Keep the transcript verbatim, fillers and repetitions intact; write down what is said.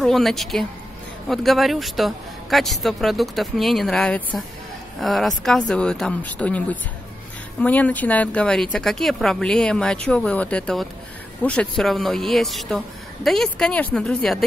Роночки. Вот говорю, что качество продуктов мне не нравится. Рассказываю там что-нибудь. Мне начинают говорить, а какие проблемы, а что вы вот это вот кушать все равно есть что. Да есть, конечно, друзья, да.